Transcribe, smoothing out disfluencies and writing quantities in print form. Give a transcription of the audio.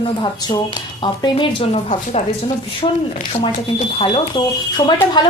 ভাবছো, প্রেমের জন্য ভাবছো, তাদের জন্য ভীষণ সময়টা কিন্তু ভালো। তো সময়টা ভালো।